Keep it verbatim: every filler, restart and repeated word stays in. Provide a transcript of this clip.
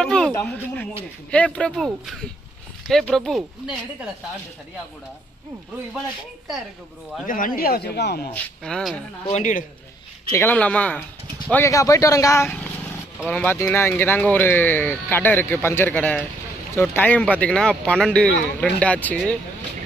பிரபு, ஹே பிரபு, ஹே பிரபு. இன்னும் எடுக்கல ஸ்டாண்ட் சரியா கூட ப்ரோ. இவ்வளவு டைட்டா இருக்கு ப்ரோ. இது வண்டியா வச்சிருக்கான். ஆமா. ஆ. போ, வண்டி எடு. சரி, கிளம்பலாமா? ஓகேக்கா, போயிட்டு வரேங்க்கா. அப்புறம் பார்த்தீங்கன்னா இங்கே தாங்க ஒரு கடை இருக்குது, பஞ்சர் கடை. ஸோ டைம் பார்த்தீங்கன்னா பன்னெண்டு ரெண்டு ஆச்சு.